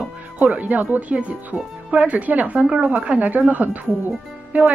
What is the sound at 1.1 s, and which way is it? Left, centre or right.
A woman's voice, right.